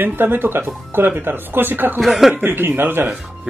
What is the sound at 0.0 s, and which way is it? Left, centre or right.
Speech, right.